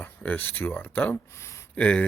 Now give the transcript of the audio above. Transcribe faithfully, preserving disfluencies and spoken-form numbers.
Stewarta.